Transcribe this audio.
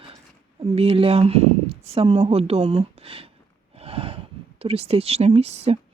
Біля самого дому. Туристичне місце.